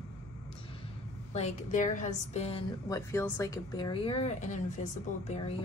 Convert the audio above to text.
Like there has been what feels like a barrier, an invisible barrier.